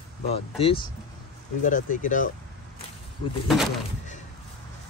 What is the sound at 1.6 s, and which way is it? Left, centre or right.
Speech, left.